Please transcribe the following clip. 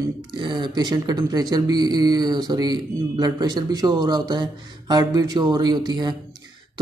Patient का temperature भी, sorry, blood pressure भी शो हो रहा होता है, heart beat show हो रही होती है।